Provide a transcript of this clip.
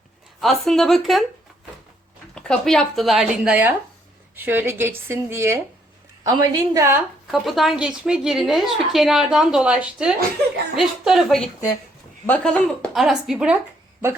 Aslında bakın, kapı yaptılar Linda'ya. Şöyle geçsin diye. Ama Linda kapıdan geçmek yerine şu kenardan dolaştı ve şu tarafa gitti. Bakalım Aras, bir bırak.